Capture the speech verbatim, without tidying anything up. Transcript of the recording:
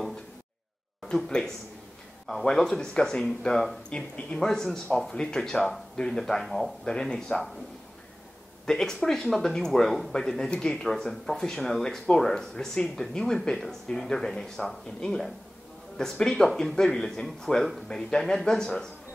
Took place, uh, while also discussing the emergence of literature during the time of the Renaissance. The exploration of the New World by the navigators and professional explorers received a new impetus during the Renaissance in England. The spirit of imperialism fueled maritime adventures.